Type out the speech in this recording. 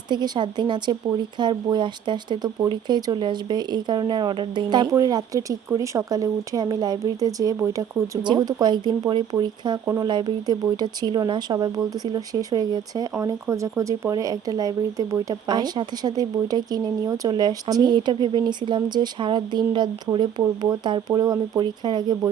থেকে 7 দিন আছে পরীক্ষার, বই আসতে আসতে তো পরীক্ষাই চলে আসবে, এই কারণে আর অর্ডার দেই। তারপরে রাত্রে ঠিক করি সকালে উঠে আমি লাইব্রেরিতে যেয়ে বইটা খুঁজবো। যেহেতু কয়েকদিন পরে পরীক্ষা, কোনো লাইব্রেরিতে বইটা ছিল না, সবাই বলতেছিল শেষ হয়ে গেছে। অনেক খোঁজাখুঁজির পরে একটা লাইব্রেরিতে বইটা পাই, সাথে সাথে বইটা কিনে নিয়েও চলে আসছি। আমি এটা ভেবে নিছিলাম যে সারা দিন রাত ধরে পড়বো, তারপরেও আমি পরীক্ষার আগে বই।